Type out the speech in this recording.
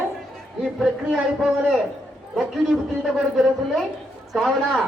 ఈ ప్రక్రియ అయిపోగానే లక్కీ డిప్ తీయడం కూడా జరుగుతుంది. కావున.